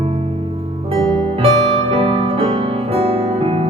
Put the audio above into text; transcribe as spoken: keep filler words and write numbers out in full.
(no speech)